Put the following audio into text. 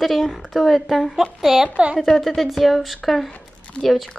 Смотри, кто это? Вот это. Это вот эта девушка. Девочка.